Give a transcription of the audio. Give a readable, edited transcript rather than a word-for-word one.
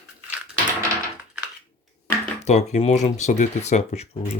Так, і можемо садити цепочку вже.